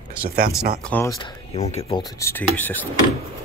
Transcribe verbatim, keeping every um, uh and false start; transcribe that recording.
Because if that's not closed, you won't get voltage to your system.